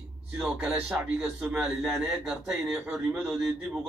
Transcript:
Sidoo kale shacbiga Somaliland ee gartay inay xornimadoodii dib uga.